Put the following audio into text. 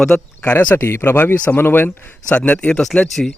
मदत कार्यासाठी प्रभावी समन्वयन साधण्यात येत असल्याची.